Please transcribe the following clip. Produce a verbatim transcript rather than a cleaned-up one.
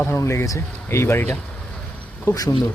অসাধারণ লেগেছে এই বাড়িটা, খুব সুন্দর।